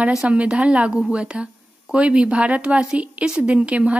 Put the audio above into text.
संविधान लागू हुआ था। कोई भी भारतवासी इस दिन के महत्व।